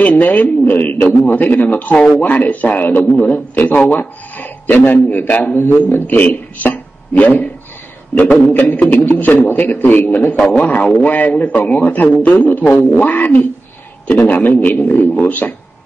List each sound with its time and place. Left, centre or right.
0.0 s a man's voice: left
2.0 s a man's voice: centre
2.2 s a man's voice: left
10.6 s a man's voice: left